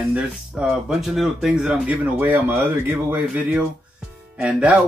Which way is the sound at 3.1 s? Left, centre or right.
Right.